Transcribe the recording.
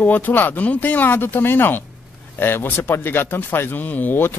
O outro lado. Não tem lado também não. Você pode ligar tanto faz um ou outro.